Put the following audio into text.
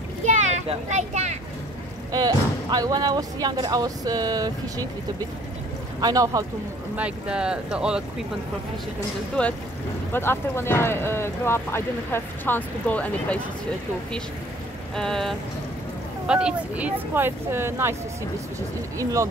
Yeah, like that. When I was younger, I was fishing a little bit. I know how to make the all equipment for fishing and just do it. But after when I grew up, I didn't have chance to go any places to fish. But it's quite nice to see these fishes in London.